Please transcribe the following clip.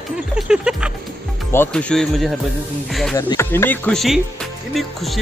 बहुत खुशी हुई मुझे हरभजन सिंह जी का घर देख। इन्नी खुशी, इन्नी खुशी।